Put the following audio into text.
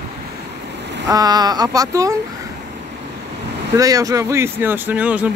А потом, когда я уже выяснила, что мне нужно